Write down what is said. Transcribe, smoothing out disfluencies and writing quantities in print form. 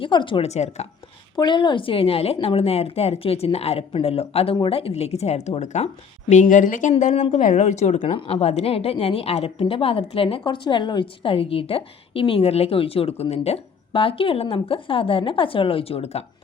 കുറച്ചുകൂടെ ചേർക്കാം. പുളിവെള്ളം ഒഴിച്ച് കഴിഞ്ഞാൽ നമ്മൾ നേരത്തെ അരച്ച് വെച്ചിരുന്ന അരപ്പുണ്ടല്ലോ, അതും കൂടെ ഇതിലേക്ക് ചേർത്ത് കൊടുക്കാം. മീൻകറിയിലേക്ക് എന്തായാലും നമുക്ക് വെള്ളം ഒഴിച്ച് കൊടുക്കണം. അപ്പോൾ അതിനായിട്ട് ഞാൻ ഈ അരപ്പിന്റെ പാത്രത്തിൽ തന്നെ കുറച്ച് വെള്ളം ഒഴിച്ച് കഴുകിയിട്ട് ഈ മീൻകറിയിലേക്ക് ഒഴിച്ച് കൊടുക്കുന്നുണ്ട്. ബാക്കി വെള്ളം നമുക്ക് സാധാരണ പച്ചവെള്ളം ഒഴിച്ച് കൊടുക്കാം.